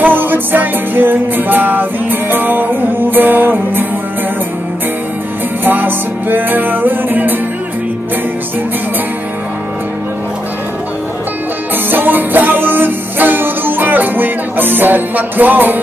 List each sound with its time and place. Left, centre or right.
0.0 s music: right
5.6 s music: right
11.9 s music: right